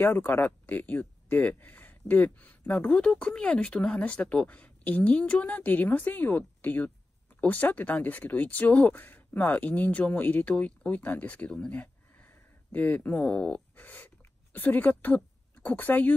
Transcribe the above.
あるからって言って、で、まあ、労働組合の人の話だと、委任状なんていりませんよっておっしゃってたんですけど、一応、まあ、委任状も入れておいたんですけどもね。で、もう、それが国際郵